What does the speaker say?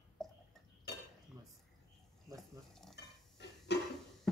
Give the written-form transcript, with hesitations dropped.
बस बस बस।